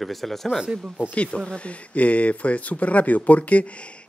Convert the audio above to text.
Veces a la semana, Sí, po, poquito. Fue rápido. Fue súper rápido, porque